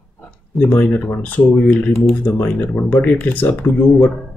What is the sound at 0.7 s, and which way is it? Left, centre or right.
Speech, left.